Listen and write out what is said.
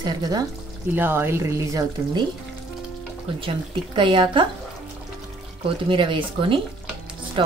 చూసారు కదా, ఇలా ఆయిల్ రిలీజ్ అవుతుంది. కొంచెం థిక్ అయ్యాక కొత్తిమీర వేసుకొని స్టవ్